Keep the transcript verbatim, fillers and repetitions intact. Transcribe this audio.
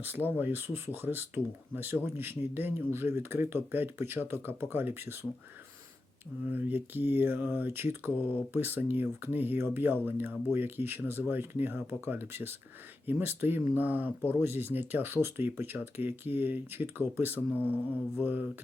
Слава Ісусу Христу! На сьогоднішній день вже відкрито п'ять печаток Апокаліпсису, е, які е, чітко описані в книгі Об'явлення, або які ще називають книга Апокаліпсис. І ми стоїмо на порозі зняття шостої печатки, які чітко описано в